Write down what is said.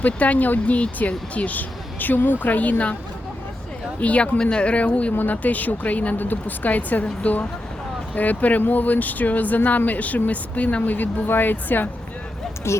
Питання одні й ті ж. Чому Україна і як ми реагуємо на те, що Україна не допускається до перемовин, що за нашими спинами відбувається.